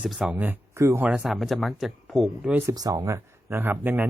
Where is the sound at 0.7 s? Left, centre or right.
Right.